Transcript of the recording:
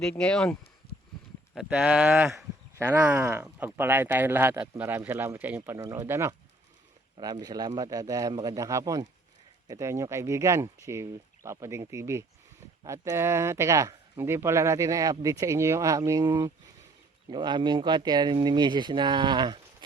Update ngayon. At sana pagpalain tayo lahat at maraming salamat sa inyong panonood. Ano? Maraming salamat at magandang hapon. Ito ang inyong kaibigan, si Papa Ding TV. At teka, hindi pala natin na-update sa inyo yung aming tinanim ni Mrs. na.